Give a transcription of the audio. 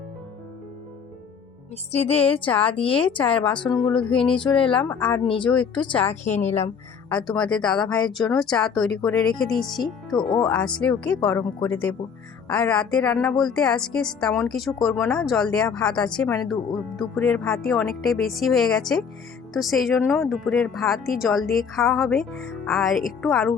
মিস্ত্রিদের চা দিয়ে চায়ের বাসনগুলো ধুয়ে নিয়ে চলে এলাম, আর নিজেও একটু চা খেয়ে নিলাম। আর তোমাদের দাদা ভাইয়ের জন্য চা তৈরি করে রেখে দিয়েছি, তো ও আসলে ওকে গরম করে দেব। আর রাতে রান্না বলতে আজকে তেমন কিছু করব না, জল দেওয়া ভাত আছে, মানে দুপুরের ভাতই অনেকটাই বেশি হয়ে গেছে, তো সেই জন্য দুপুরের ভাতই জল দিয়ে খাওয়া হবে। আর একটু আলু।